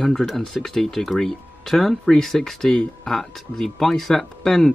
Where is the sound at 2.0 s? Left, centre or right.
Centre.